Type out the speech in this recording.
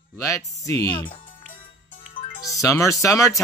Let's see. Summer, summertime.